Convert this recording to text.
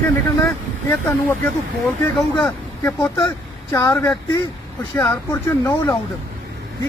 نکلنا۔ ایہہ تہانوں اگے توں بول کے کہو گا کہ پت، چار ویکتی ہوشیارپور چ نو الاؤڈ۔ ٹھیک۔